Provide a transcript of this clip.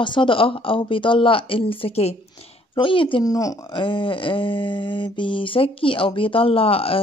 صدقة أو بيطلع الزكاة. رؤية انه بيزكي أو بيطلع.